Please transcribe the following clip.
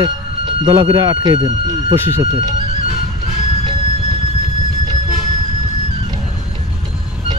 দলা করে আটকাই দেন বড়শির সাথে।